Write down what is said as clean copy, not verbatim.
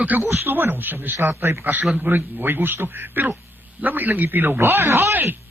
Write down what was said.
Kagusto man, unsa ni tatay, pakaslan ko rin, way gusto. Pero lami lang itilaw. Hoy, hoy!